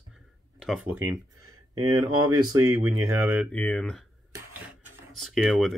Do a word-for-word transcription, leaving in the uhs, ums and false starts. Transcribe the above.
Tough looking. And obviously when you have it in scale with